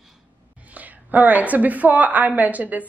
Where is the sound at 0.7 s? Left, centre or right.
Right.